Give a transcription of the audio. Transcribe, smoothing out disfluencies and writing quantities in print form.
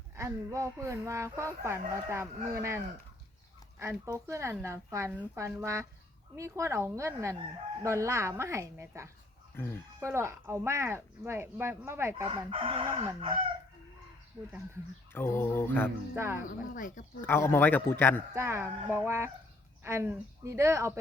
อันเว้าพื้นว่าความฝันเนาะจ้ะ มื้อนั้น อันตกคืนนั้นน่ะ ฝันว่ามีคนเอาเงินนั่นดอลลาร์มาให้แหมจ้ะ เพิ่นว่าเอามาไว้ มาไว้กับมัน นำมันปู่จันทร์ โอ้ ครับ จ้ะ เอามาไว้กับปู่ เอามาไว้กับปู่จันทร์ จ้า บอกว่า อันนี้เด้อ เอาไป